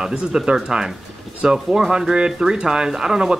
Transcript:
This is the third time. So 400, 3 times. I don't know what